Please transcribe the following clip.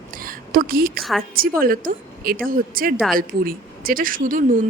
তো কি খাচ্ছি বলো তো? এটা হচ্ছে ডালপুরি, যেটা শুধু নুন।